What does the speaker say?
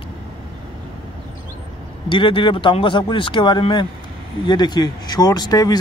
धीरे धीरे बताऊंगा सब कुछ इसके बारे में। ये देखिए, short stay visa.